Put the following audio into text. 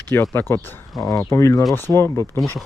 Отак от повільно росло, бо тому що.